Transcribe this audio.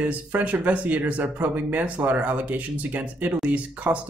French investigators are probing manslaughter allegations against Italy's Costa.